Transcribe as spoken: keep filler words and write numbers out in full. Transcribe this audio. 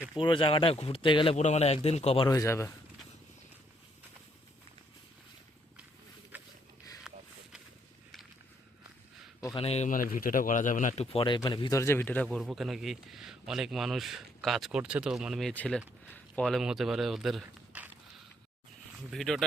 পুরো জায়গাটা ঘুরতে গেলে পুরো মানে একদিন কভার হয়ে যাবে। ওখানে মানে ভিডিওটা করা যাবে না, একটু পরে মানে ভিতরে যে ভিডিওটা করবো, কেন কি অনেক মানুষ কাজ করছে তো, মানে মেয়ে ছেলে প্রবলেম হতে পারে ওদের। ভিডিওটা।